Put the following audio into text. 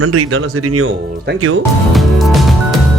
நன்றி. Dollar city news. Thank you.